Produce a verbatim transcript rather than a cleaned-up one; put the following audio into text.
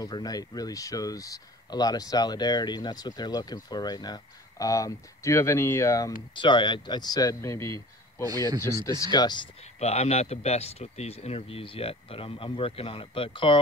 Overnight really shows a lot of solidarity, and that's what they're looking for right now. Um, do you have any, um, sorry, I, I said maybe what we had just discussed, but I'm not the best with these interviews yet, but I'm, I'm working on it. But Carl.